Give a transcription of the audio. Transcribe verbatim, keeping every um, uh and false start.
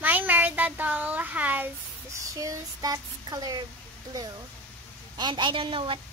My Merida doll has shoes that's color blue. And I don't know what.